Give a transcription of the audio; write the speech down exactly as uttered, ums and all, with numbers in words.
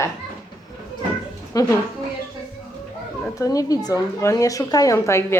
A tu jeszcze są. No to nie widzą, bo nie szukają tak, wiesz.